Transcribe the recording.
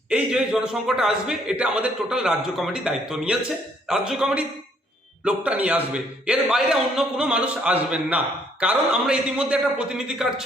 এই যে জনসংখ্যাটা আসবে, এটা আমাদের টোটাল রাজ্য কমিটি দায়িত্ব নিয়েছে, রাজ্য কমিটি লোকটা নিয়ে আসবে, এর বাইরে অন্য কোনো মানুষ আসবেন না। কারণ আমরা ইতিমধ্যে একটা প্রতিনিধি কার্ড।